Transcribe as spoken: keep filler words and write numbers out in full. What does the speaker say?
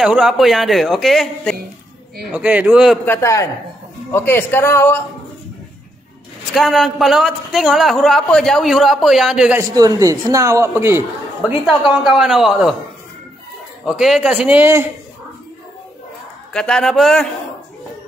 Huruf apa yang ada? Okey? Okey, dua perkataan. Okey, sekarang awak sekarang dalam kepala awak tengoklah huruf apa, jawi huruf apa yang ada kat situ nanti. Senang awak pergi. Beritahu kawan-kawan awak tu. Okey, kat sini. Perkataan apa?